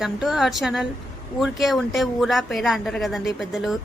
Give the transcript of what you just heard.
Welcome to our channel. ఊరికే ఉంటే ఊరా పేడ అంటారు కదండి పెద్దలు.